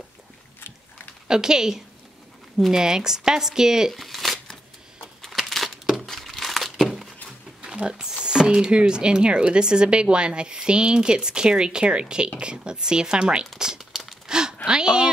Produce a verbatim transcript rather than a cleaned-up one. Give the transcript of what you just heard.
Okay, next basket. Let's see who's in here. Oh, this is a big one. I think it's Carrie Carrot Cake. Let's see if I'm right. I am.